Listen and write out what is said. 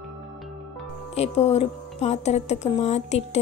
இப்போ ஒரு பாத்திரத்துக்கு மாற்றிட்டு.